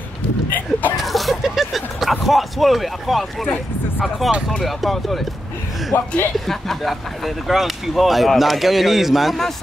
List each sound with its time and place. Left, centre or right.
0.5 s speech: left
0.9 s a sound: centre
4.2 s speech: centre
5.9 s a man's voice: left
6.4 s speech: centre